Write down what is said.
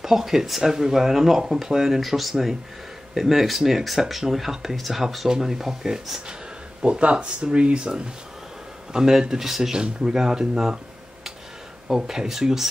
Pockets everywhere, and I'm not complaining, trust me. It makes me exceptionally happy to have so many pockets. But that's the reason I made the decision regarding that. Okay, so you'll